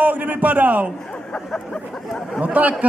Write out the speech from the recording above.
Kdyby padal. No tak.